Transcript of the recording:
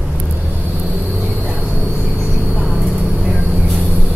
2065 Fairview.